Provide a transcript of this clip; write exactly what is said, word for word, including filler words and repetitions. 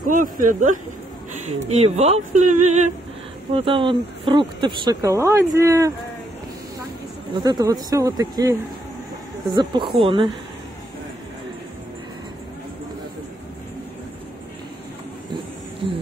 Кофе, да? И вафлями. Вот там вон фрукты в шоколаде. Вот это вот все вот такие запахоны.